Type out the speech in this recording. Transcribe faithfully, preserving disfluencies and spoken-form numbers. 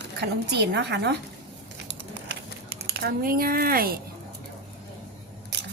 ขนมจีนเนาะค่ะเนาะ ทำง่ายๆ